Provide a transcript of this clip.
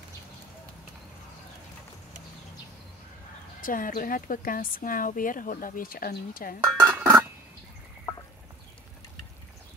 ចារួចហើយធ្វើការស្ងោរវារហូតដល់វាឆ្អិនចា។